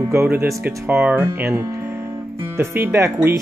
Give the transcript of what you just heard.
Go to this guitar, and the feedback we